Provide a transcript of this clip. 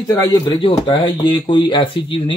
तरह ये ब्रिज होता है, ये कोई ऐसी चीज नहीं।